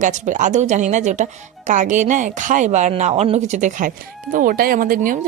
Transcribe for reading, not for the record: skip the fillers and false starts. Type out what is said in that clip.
গাছের উপরে। আদৌ জানি না যে ওটা কাগে নেয় খায় বা না অন্য কিছুতে খায়, কিন্তু ওটাই আমাদের নিয়ম।